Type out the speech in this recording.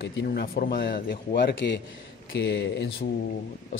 Que tiene una forma de jugar que en su, o